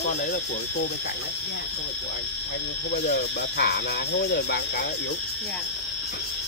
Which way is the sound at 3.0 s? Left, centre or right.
Left.